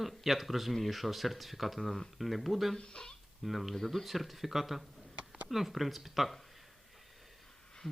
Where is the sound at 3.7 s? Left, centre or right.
Centre.